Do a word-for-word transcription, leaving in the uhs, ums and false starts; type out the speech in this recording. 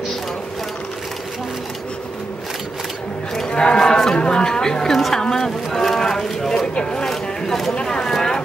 สักสองวันเครื่องช้ามาก เดี๋ยวไปเก็บข้างในนะ ขอบคุณนะคะ